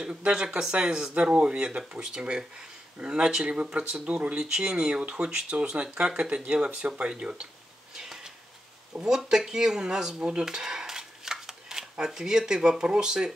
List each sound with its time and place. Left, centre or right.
0.0 s speech: centre
7.9 s a sound: centre
8.9 s speech: centre